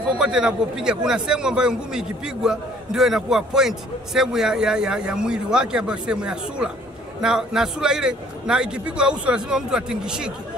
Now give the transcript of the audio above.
Popote inapopiga kuna sehemu ambayo ngumi ikipigwa ndio inakuwa point, sehemu ya mwili wake ambayo sehemu ya sura na sura ile, na ikipigwa uso lazima mtu atingishike.